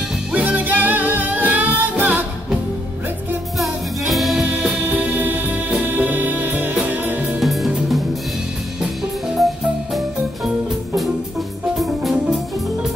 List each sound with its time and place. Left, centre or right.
0.3 s music: right
3.5 s music: centre
4.8 s music: right
7.3 s music: centre
11.8 s music: centre